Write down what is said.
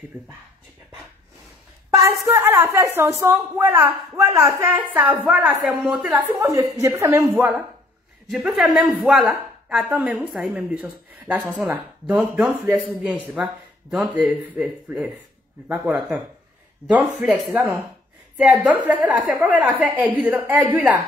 Je peux pas, je peux pas. Parce qu'elle a fait chanson où elle a fait sa voix là, c'est monté là. Si moi, je peux faire même voix là. Je peux faire même voix là. Attends, même où ça y est, même de chanson. La chanson là. Don't flex ou bien, je sais pas. Don't flex. Je sais pas quoi attends. Don't flex, c'est ça non? C'est Don't flex, elle a fait. Comme elle a fait aigu dedans, aigu là.